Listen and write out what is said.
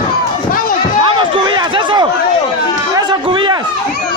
¡Vamos, Cubillas! ¡Eso! ¡Eso, Cubillas!